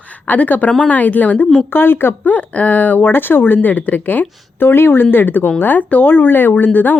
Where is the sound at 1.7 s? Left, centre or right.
Left.